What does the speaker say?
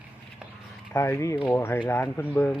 ถ่ายวิดีโอให้หลานเพิ่นเบิ่ง